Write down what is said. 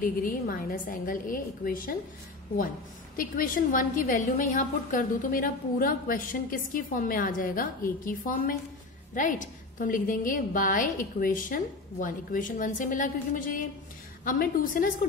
Degree minus angle A, equation 1। तो equation 1 की value मैं यहाँ पुट कर दूं तो मेरा पूरा क्वेश्चन किसकी फॉर्म में आ जाएगा, ए की फॉर्म में, राइट। तो हम लिख देंगे by equation 1, equation 1 से मिला क्योंकि मुझे ये। अब मैं 2 से ना इसको